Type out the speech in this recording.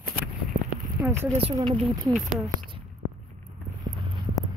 Alright, so I guess we're going to BP first.